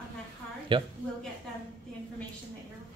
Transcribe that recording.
On that card. Yep. We'll get them the information that you're